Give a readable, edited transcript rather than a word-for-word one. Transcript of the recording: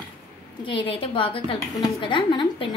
ఇంకా ఇదైతే బాగా కలుపుకున్నాం కదా మనం.